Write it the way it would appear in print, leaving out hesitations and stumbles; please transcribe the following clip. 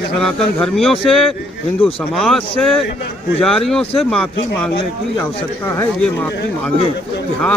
सनातन धर्मियों से, हिंदू समाज से, पुजारियों से माफी मांगने की आवश्यकता है। ये माफी मांगे कि हाँ।